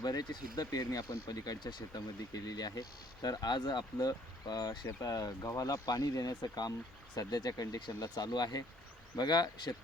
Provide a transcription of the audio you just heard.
हरभऱ्याची सुद्धा पेरणी आपण पलीकडच्या शेतामध्ये केलेली आहे. तर आज आपलं गव्हाला पाणी देण्याचं काम सध्याच्या कंडिशनला चालू आहे. बघा.